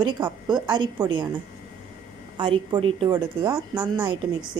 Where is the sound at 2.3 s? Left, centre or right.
Right.